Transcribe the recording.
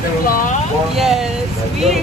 Yes, we.